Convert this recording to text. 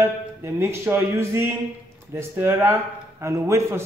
The mixture using the stirrer and wait for